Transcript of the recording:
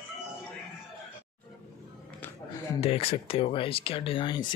देख सकते हो गाइस क्या डिज़ाइन।